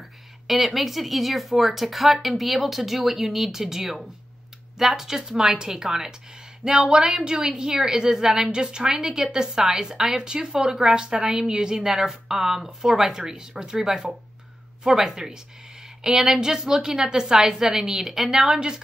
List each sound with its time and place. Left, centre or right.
0.5 s a woman's voice: centre